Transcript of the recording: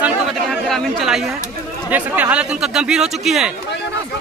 ग्रामीण चलाई है, देख सकते हैं हालत उनका गंभीर हो चुकी है।